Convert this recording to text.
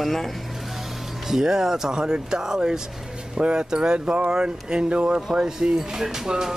That? Yeah, it's $100. We're at the Red Barn indoor party.